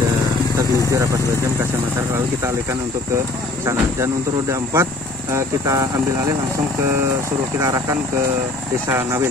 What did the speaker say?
Tergelincir apa segala macam, kasihan masyarakat, lalu kita alihkan untuk ke sana. Dan untuk roda 4 kita ambil alih langsung ke suruh kita arahkan ke Desa Nawin.